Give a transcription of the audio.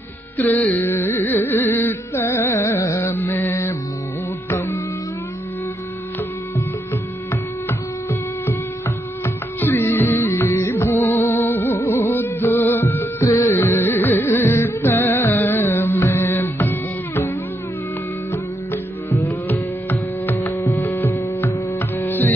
Krishna Mudam. Shri Muddu Krishna.